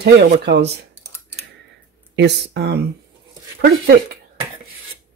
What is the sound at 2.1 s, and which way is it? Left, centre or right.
Speech, right.